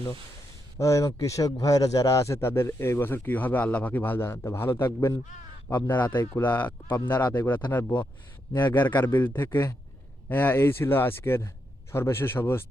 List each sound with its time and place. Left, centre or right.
0.8 s a man's voice: left